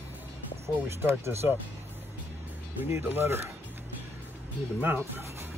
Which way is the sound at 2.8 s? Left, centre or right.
Centre.